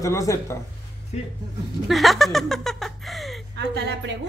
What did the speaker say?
¿Usted lo acepta? Sí. Hasta la pregunta.